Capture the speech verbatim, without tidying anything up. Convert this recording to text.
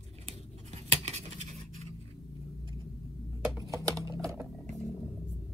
(no speech)